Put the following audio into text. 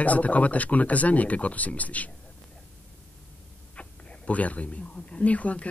За такова тежко наказание, каквото си мислиш. Повярвай ми. Не, Хуан.